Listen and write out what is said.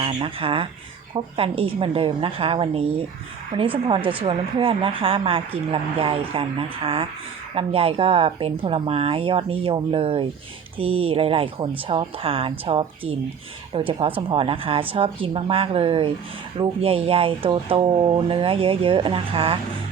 นะคะ พบกันอีกเหมือนเดิมนะคะ วันนี้สมพรจะชวนเพื่อนๆนะคะ มากินลำไยกันนะคะลำไยก็เป็นผลไม้ยอดนิยมเลย ที่หลายๆ คนชอบทานชอบกิน โดยเฉพาะสมพรนะคะ ชอบกินมากๆเลย ลูกใหญ่ๆ โตๆเนื้อเยอะๆนะคะ